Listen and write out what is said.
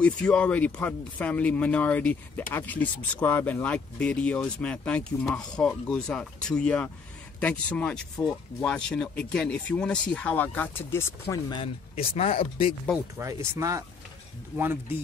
If you're already part of the family minority that actually subscribe and like videos, man, thank you. My heart goes out to ya. Thank you so much for watching. Again, if you want to see how I got to this point, man, it's not a big boat, right? It's not one of these.